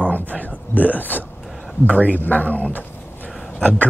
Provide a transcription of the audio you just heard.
This grave mound. A